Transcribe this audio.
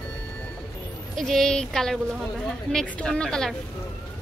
এই যে এই কালারগুলো হবে। হ্যাঁ, নেক্সট অন্য কালার।